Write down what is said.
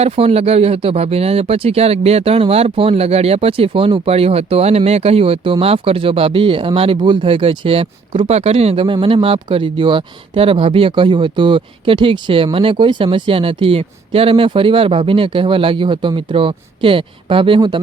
Phone લગાવ્યો હતો ભાભીને. પછી ક્યારેક 2-3 વાર ફોન લગાડ્યા પછી ફોન ઉપાડ્યો હતો અને મેં કહ્યું હતું, માફ કરજો ભાભી, મારી ભૂલ થઈ ગઈ છે, કૃપા કરીને તમે મને માફ કરી દો. ત્યારે ભાભીએ કહ્યું હતું કે ઠીક છે, મને કોઈ સમસ્યા નથી. ત્યારે મેં ફરીવાર ભાભીને કહેવા લાગ્યો હતો મિત્રો કે ભાભી, હું તમને